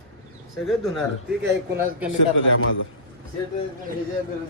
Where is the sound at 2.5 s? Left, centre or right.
Left.